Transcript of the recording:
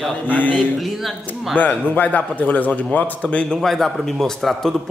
Tá neblina demais. Mano, não vai dar pra ter rolezão de moto, também não vai dar pra me mostrar todo o